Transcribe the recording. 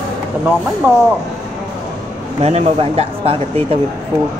តំណមហ្នឹងមកមែនទេមកបាញ់ដាក់ស្ប៉ាហ្គាទីទៅវាពូ។